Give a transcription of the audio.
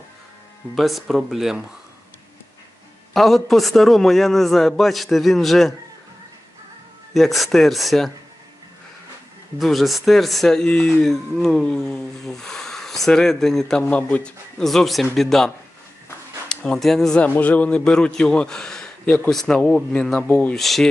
Без проблем. А от по старому, я не знаю, бачите, він вже як стерся. Дуже стерся і, ну, всередині там, мабуть, зовсім біда. От я не знаю, може, вони беруть його якось на обмін або ще.